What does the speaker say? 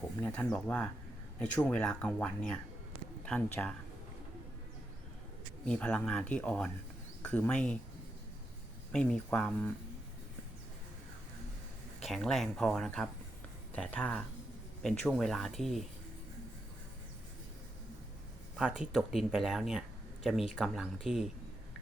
ผมเนี่ยท่านบอกว่าในช่วงเวลากลางวันเนี่ย ท่านจะ มีพลังงานที่อ่อน คือไม่มีความ แข็งแรงพอนะครับ แต่ถ้าเป็นช่วงเวลาที่ พระอาทิตย์ตกดินไปแล้วเนี่ยจะมีกำลังที่